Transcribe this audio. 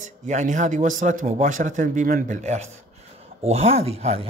يعني هذه وصلت مباشرة بمن؟ بال earth. وهذه.